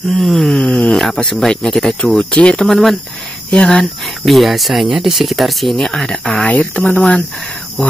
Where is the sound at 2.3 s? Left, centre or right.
Left.